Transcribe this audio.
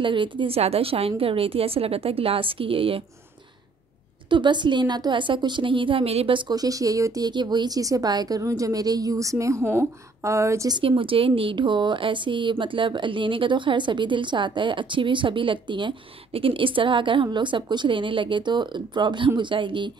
लग रही थी, ज़्यादा शाइन कर रही थी, ऐसा लग रहा था ग्लास की है ये। तो बस लेना तो ऐसा कुछ नहीं था, मेरी बस कोशिश यही होती है कि वही चीज़ें बाय करूँ जो मेरे यूज़ में हों और जिसकी मुझे नीड हो। ऐसी मतलब लेने का तो खैर सभी दिल चाहता है, अच्छी भी सभी लगती हैं, लेकिन इस तरह अगर हम लोग सब कुछ लेने लगे तो प्रॉब्लम हो जाएगी।